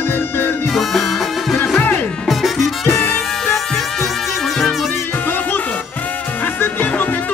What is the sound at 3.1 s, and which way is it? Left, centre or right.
Music, centre.